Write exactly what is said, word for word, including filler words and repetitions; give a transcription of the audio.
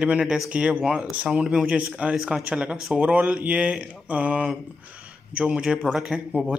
मैंने टेस्ट की है, वहाँ साउंड भी मुझे इसका, इसका अच्छा लगा। सो ओवरऑल ये जो मुझे प्रोडक्ट है वो बहुत।